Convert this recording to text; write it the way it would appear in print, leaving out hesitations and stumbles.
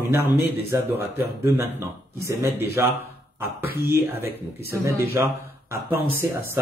Une armée des adorateurs de maintenant, qui se mettent déjà à prier avec nous, qui se mettent déjà à penser à ça.